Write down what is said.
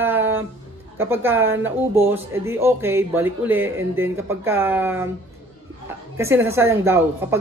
Kapag ka naubos, edi okay, balik uli. And then kapag ka, kasi nasasayang daw kapag